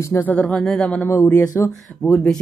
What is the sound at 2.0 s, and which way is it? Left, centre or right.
Speech, centre.